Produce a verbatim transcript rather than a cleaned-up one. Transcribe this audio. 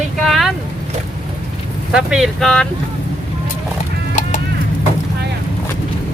กัน speed ก่อน